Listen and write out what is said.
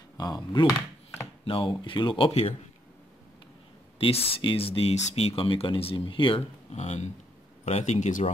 glue. Now if you look up here, this is the speaker mechanism here, and what I think is wrong.